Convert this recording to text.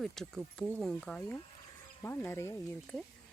விட்டுருக்கு. பூவும் காயும் நிறைய இருக்குது.